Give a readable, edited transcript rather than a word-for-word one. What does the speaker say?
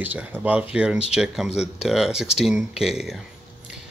The valve clearance check comes at 16K.